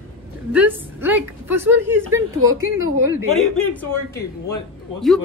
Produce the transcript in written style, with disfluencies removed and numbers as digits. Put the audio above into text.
This, like, first of all, he's been twerking the whole day. What do you mean twerking? What? You've